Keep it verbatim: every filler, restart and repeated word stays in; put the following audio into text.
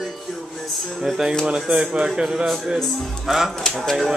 Anything you wanna say before I cut it off, Eddie? Huh? Anything you wanna